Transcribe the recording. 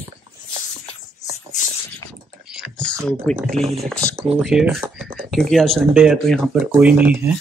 So quickly let's go here, क्योंकि आज Sunday है तो यहाँ पर कोई नहीं है।